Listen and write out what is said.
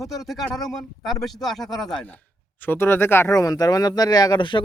17 থেকে 18 মন, তার বেশি তো আশা করা যায় না। 17 থেকে 18 মন, তার মানে আপনার 1100।